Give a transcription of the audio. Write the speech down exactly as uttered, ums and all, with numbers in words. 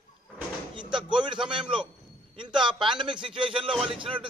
ఇంత కోవిడ్ సమయంలో, ఇంత పాండమిక్ సిచ్యువేషన్లో వాళ్ళు ఇచ్చినటువంటి.